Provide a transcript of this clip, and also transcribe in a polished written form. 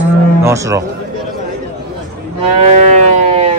Yoshroq.